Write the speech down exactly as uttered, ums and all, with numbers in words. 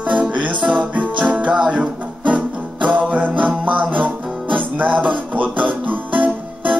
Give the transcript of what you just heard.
І собі чекаю, коли нам манну з неба подадуть.